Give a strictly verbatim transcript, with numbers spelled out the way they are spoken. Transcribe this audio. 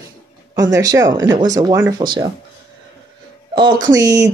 on their show, and it was a wonderful show. All clean.